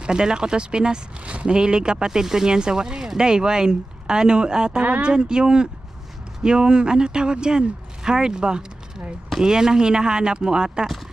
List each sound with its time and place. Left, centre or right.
0.0 s speech: right
2.0 s speech: centre